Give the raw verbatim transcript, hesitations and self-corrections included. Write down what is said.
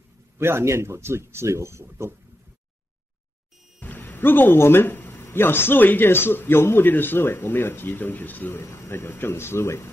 不要念头自己自由活动。如果我们要思维一件事，有目的的思维，我们要集中去思维它，那叫正思维。